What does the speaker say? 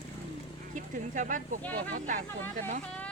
คิดถึงชาวบ้านกกอกเขาตากฝนกันเนาะ